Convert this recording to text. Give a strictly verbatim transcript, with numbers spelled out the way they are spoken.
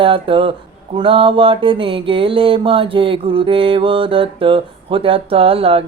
कुणा वाटेने गेले माझे गुरुदेव दत्त, होत्याचा लागे.